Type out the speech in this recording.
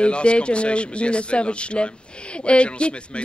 General Milosevic ile.